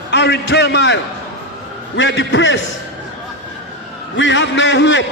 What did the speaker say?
Are in turmoil. We are depressed. We have no hope.